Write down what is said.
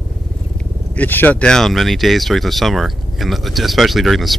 It shut down many days during the summer, and especially during the